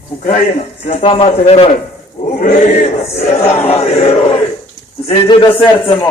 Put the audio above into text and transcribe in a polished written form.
Україна, свята мати героїв. Україна, свята мати героїв. Зійди до серця мого.